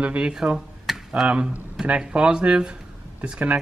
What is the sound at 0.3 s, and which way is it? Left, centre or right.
Speech, centre.